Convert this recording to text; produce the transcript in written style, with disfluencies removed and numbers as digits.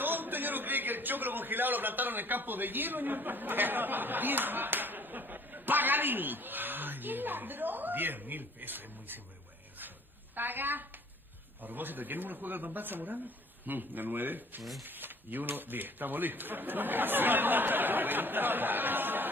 Tonto, yo no cree que el choclo congelado lo plantaron en el campo de hielo, ño. 10. Paganini. ¡Qué ladrón! 10.000 pesos, es muy sinvergüenza. Paga. A propósito, ¿qué número juega el Bambán Zamorano? El 9. Y 1, 10. Estamos listos. Sí me gusta la cuenta.